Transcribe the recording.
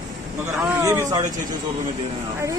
मगर हम ये भी 650 रुपए में दे रहे हैं। अरे।